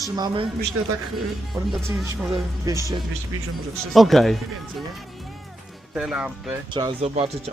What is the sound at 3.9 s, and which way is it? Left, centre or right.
Speech, centre.